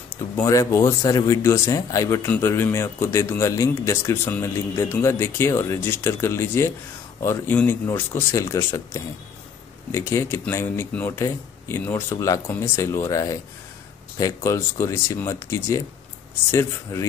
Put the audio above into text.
तो मेरा बहुत सारे वीडियोस हैं, आई बटन पर भी मैं आपको दे दूंगा लिंक, डिस्क्रिप्शन में लिंक दे दूंगा, देखिए और रजिस्टर कर लीजिए और यूनिक नोट्स को सेल कर सकते हैं। देखिए कितना यूनिक नोट है, ये नोट सब लाखों में सेल हो रहा है। फेक कॉल्स को रिसीव मत कीजिए, सिर्फ।